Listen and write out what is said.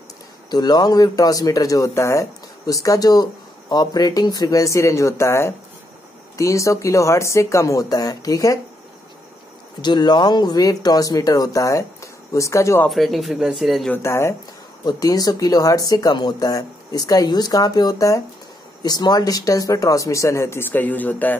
तो long wave transmitter जो होता है उसका जो operating frequency range होता है 300 किलोहर्ट्ज से कम होता है, ठीक है। जो long wave transmitter होता है उसका जो operating frequency range होता है वो 300 किलोहर्ट्ज से कम होता है। इसका यूज कहाँ पे होता है? स्मॉल डिस्टेंस पर ट्रांसमिशन है तो इसका यूज होता है।